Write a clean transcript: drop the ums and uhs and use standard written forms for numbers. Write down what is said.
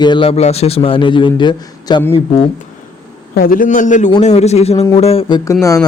Kerala Blasters management ചമ്മിപ്പോവും. അതിലും നല്ല Luna ഒരു സീസണും കൂടെ വെക്കുന്നതാണ്.